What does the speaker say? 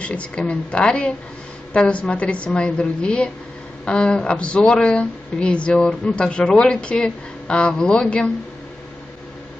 Пишите комментарии. Также смотрите мои другие обзоры, видео, ну, также ролики, влоги.